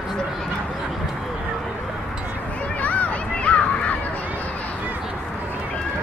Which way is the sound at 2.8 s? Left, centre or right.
Left.